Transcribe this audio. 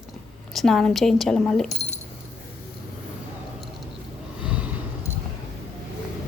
స్నానం చేయించాలి మళ్ళీ.